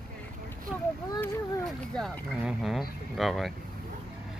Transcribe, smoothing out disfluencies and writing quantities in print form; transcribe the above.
Папа, положи в рюкзак. Угу, давай.